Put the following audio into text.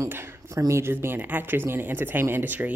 For me, just being an actress, being in the entertainment industry.